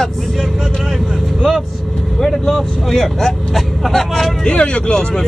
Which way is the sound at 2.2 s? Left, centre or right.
Centre.